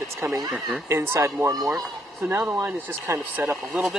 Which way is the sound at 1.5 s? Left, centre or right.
Right.